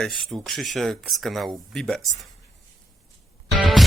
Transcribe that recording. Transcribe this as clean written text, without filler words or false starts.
Cześć, tu Krzysiek z kanału Be Best.